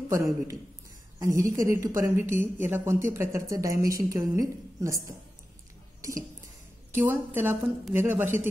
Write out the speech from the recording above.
Permeability. आणि ही जी काही relative permeability, याला कोणत्याही प्रकारचं डायमेन्शन किंवा युनिट नसतं. ठीक आहे. किंवा त्याला आपण वेगळ्या भाषेत.